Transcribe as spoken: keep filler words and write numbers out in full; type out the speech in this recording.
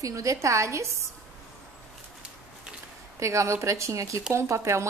Fino detalhes. Pegar o meu pratinho aqui com o papel.